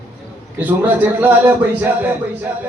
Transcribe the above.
કે સુમરા, જેટલા આલ્યા પૈસા તે?